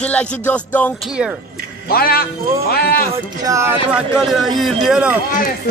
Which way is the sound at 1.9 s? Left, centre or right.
Left.